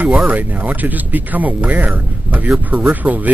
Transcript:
You are right now. I want you to just become aware of your peripheral vision.